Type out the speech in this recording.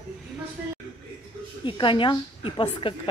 И коня, и поскакать.